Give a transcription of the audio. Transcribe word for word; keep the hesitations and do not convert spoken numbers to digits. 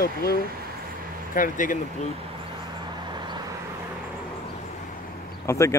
Blue. Kind of digging the blue. I'm thinking.